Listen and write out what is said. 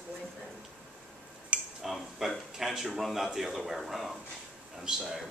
Boyfriend. But can't you run that the other way around and say,